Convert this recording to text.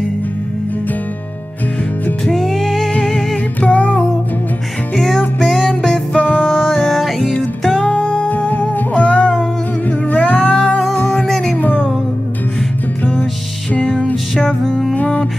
The people you've been before that you don't want around anymore. The pushing, shoving won't.